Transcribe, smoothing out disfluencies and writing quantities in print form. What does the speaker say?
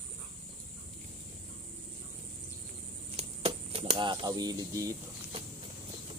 Nakakawili dito.